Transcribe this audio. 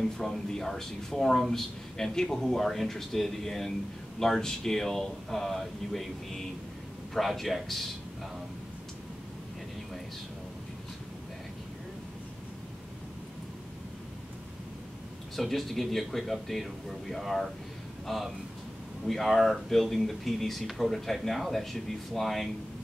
From the RC forums and people who are interested in large-scale UAV projects. And anyway, so let me just go back here. So just to give you a quick update of where we are building the PVC prototype now. That should be flying.